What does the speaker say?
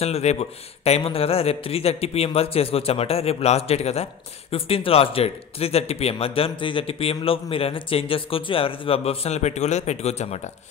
రేపు టైం ఉంది కదా, రేపు 3:30 PM వరకు చేసుకోవచ్చు అన్నమాట. రేపు లాస్ట్ డేట్ కదా, 15th last date 3:30 PM, మధ్యాహ్నం 3:30 PM లోపు మీరు అనేది చేంజ్ చేసుకోవచ్చు. ఎవరైతే వెబ్ ఆప్షన్లు పెట్టుకోలేదో పెట్టుకోవచ్చు అన్నమాట.